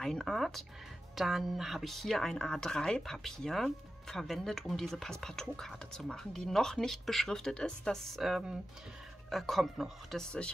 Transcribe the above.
Art. Dann habe ich hier ein A3-Papier verwendet, um diese Passepartout-Karte zu machen, die noch nicht beschriftet ist. Das kommt noch. Ich